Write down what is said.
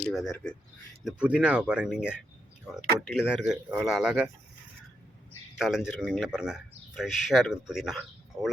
விதை இருக்குது. இந்த புதினாவை பாருங்கள் நீங்கள், தொட்டியில் தான் இருக்குது. எவ்வளோ அழகாக தழைஞ்சிருக்கு நீங்களே பாருங்கள். ஃப்ரெஷ்ஷாக இருக்குது புதினா. அவ்வளோ.